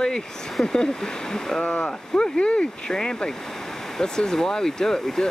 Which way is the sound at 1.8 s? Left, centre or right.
Centre.